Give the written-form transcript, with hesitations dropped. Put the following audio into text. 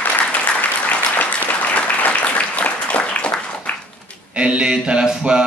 Elle est à la fois